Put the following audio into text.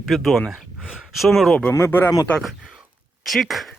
Піддони. Що ми робимо? Ми беремо так чик.